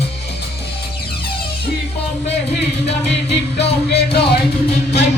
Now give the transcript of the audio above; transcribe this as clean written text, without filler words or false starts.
Heap হপে hit, আমি টিকটকে নয়।